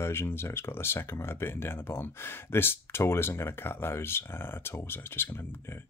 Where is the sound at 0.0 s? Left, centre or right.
Left.